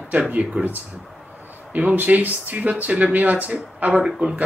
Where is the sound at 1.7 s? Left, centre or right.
Right.